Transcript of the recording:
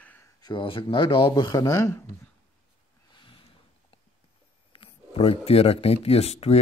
So as ek nou daar beginne, projekteer ek net eers twee.